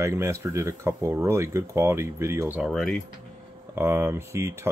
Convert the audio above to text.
Wagonmaster did a couple really good quality videos already. He